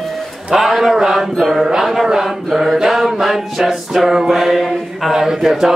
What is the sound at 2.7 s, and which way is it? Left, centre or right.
Music, centre.